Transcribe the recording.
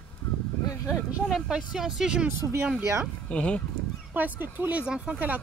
J'ai l'impression, si je me souviens bien, presque tous les enfants qu'elle a.